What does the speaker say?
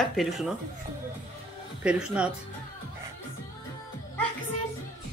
Peluşunu. Peluşunu at. Ah kızım.